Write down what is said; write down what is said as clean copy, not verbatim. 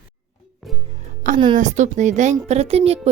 А на наступний день, перед тим як